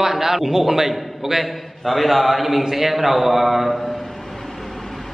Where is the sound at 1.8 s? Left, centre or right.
Centre.